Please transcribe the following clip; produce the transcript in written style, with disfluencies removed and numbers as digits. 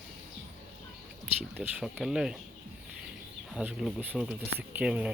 শীতের সকালে হাঁসগুলো গোসল করতেছে কেমনে।